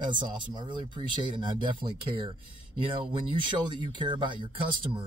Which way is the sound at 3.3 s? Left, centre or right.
Centre.